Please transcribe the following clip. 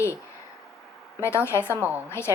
ไม่ต้องใช้สมองให้ใช้